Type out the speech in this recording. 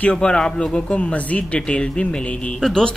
के ऊपर आप लोगों को मजीद डिटेल भी मिलेगी। तो दोस्तों।